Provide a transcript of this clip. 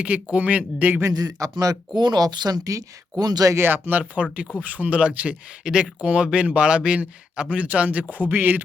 কমে দেখবেন যে আপনার কোন অপশানটি কোন জায়গায় আপনার ফটোটি খুব সুন্দর লাগছে, এটা কমাবেন, বাড়াবেন। আপনি যদি চান যে খুবই এডিট।